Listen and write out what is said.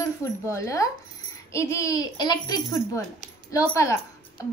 Football, ఇది electric football. లోపల.